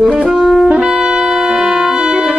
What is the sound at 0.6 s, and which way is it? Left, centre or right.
Music, right.